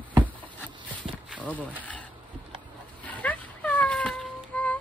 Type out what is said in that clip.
Oh boy.